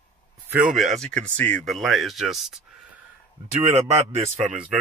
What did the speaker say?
film it. As you can see, the light is just doing a madness, fam. It's very